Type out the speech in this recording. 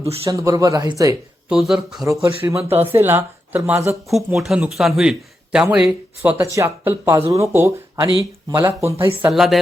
दुष्यंत बरोबर राहायचंय. तो जर खरोखर श्रीमंत असेल ना, तर माझं खूप मोठं नुकसान होईल. त्यामुळे स्वतःची अक्कल पाजरू नको आणि मला कोणताही सल्ला द्यायला.